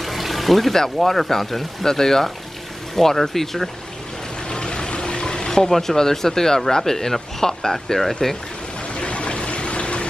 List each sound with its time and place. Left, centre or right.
0.0 s water: centre
0.9 s speech: centre
4.5 s vehicle: left
5.7 s speech: centre
8.9 s a sound: left